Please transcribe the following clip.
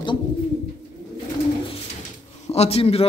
Atayım biraz.